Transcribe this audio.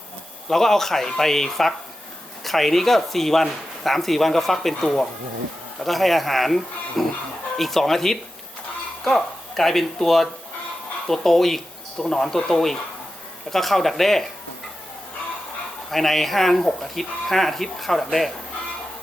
เราก็เอาไข่ไปฟัก ไข่นี้ก็ 4 วัน 3-4 วันก็ฟักเป็นตัว แล้วก็ให้อาหาร อีก 2 อาทิตย์ ก็กลายเป็นตัว ตัวโตอีก ตัวหนอนตัวโตอีก แล้วก็เข้าดักแด้ ภายใน5-6 อาทิตย์ 5 อาทิตย์เข้าดักแด้